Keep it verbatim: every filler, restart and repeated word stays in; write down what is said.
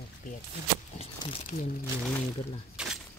เปียก เปลี่ยนหมองใหม่เบิดล่ะ